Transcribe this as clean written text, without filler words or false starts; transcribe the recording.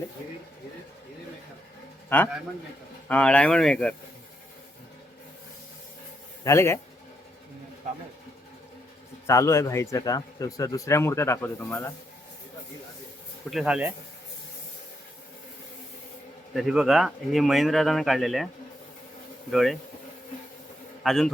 हां हां, diamond maker झाले काय? चालू आहे भाईचं काम. दुसऱ्या मूर्त्या दाखवतो तुम्हाला. कुठले झाले आहे? तर ही बघा, ही महेंद्रदाने काढलेले आहे डोळे अजून.